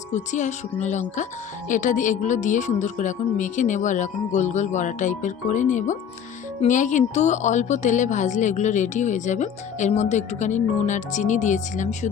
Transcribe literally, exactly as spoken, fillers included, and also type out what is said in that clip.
কুচি আর শুকনো লঙ্কা, এটা দিয়ে এগুলো দিয়ে সুন্দর করে এখন মেখে নেবো আর এরকম গোল গোল বড়া টাইপের করে নেব। নিয়ে কিন্তু অল্প তেলে ভাজলে এগুলো রেডি হয়ে যাবে। এর মধ্যে একটুখানি নুন আর চিনি দিয়েছিলাম শুধু।